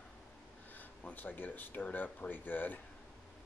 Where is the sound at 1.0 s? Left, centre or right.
Left.